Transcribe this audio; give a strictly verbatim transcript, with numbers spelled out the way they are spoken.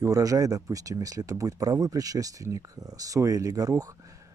И урожай, допустим, если это будет паровой предшественник, соя или горох,